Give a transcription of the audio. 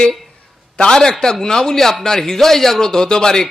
তার একটা গুণাবলী আপনার হৃদয় জাগ্রত হতে পারে।